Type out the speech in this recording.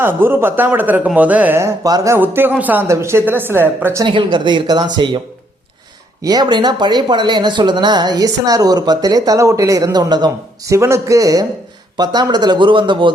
குரு 10ஆம் இடத்துல இருக்கும்போது பாருங்க, உத்தியோகம் சார்ந்த விஷயத்தில் சில பிரச்சனைகள்ங்கிறது இருக்க தான் செய்யும். ஏன் அப்படின்னா பழைய பாடலே என்ன சொல்லுதுன்னா, ஈசனார் ஒரு பத்திலே தலை ஓட்டிலே இருந்து உன்னதும். சிவனுக்கு 10ஆம் இடத்துல குரு வந்தபோது